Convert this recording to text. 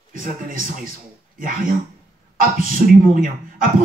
Les adolescents, ils sont... Il n'y a rien. Absolument rien. Après,